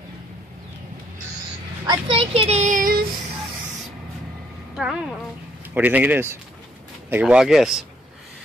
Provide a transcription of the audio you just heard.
I think it is. I don't know. What do you think it is? Take a wild guess.